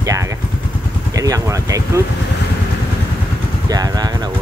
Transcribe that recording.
Chà ra, chảy găng hoặc là chảy cước, chà ra cái đầu.